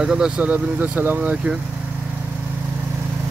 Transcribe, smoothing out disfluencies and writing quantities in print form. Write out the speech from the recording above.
Arkadaşlar hepinize selamünaleyküm.